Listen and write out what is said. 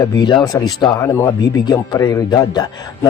Kabilang sa listahan ng mga bibigyang prioridad.